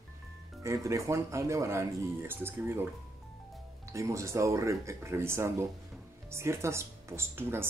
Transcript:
Entre Juan Aldebarán y este escribidor hemos estado revisando ciertas posturas.